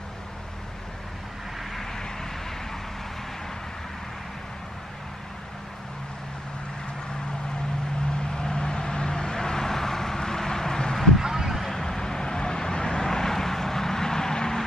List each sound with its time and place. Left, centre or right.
8.2 s vehicle: centre
11.1 s a sound: centre
11.7 s vehicle: centre